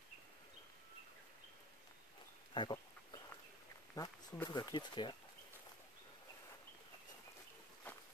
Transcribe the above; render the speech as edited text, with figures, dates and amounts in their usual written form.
早く。な、滑るから気ぃつけや。